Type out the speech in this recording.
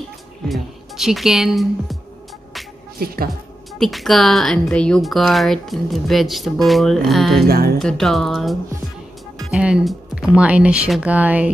Yeah. Chicken tikka. Tikka and the yogurt and the vegetable and the dal. And kumain na siya, guys.